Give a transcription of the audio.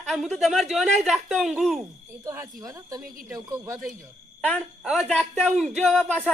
આ હું તો તમારે જો નહીં જાગતો ઊંઘું. એ તો સાચી વાત હો, તમે કી ટવકો ઊભા થઈ જાઓ. તાણ હવે જાગતા ઊંઘજો હવે પાછા.